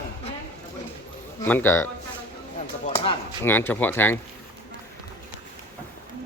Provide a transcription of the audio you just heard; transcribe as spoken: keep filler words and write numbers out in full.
มันก็ งานเฉพาะทาง งานเฉพาะทาง